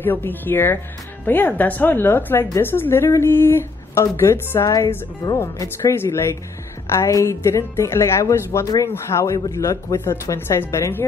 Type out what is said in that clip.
He'll be here. But yeah, that's how it looks. Like, this is literally a good size room. It's crazy. Like, I didn't think, like, I was wondering how it would look with a twin size bed in here.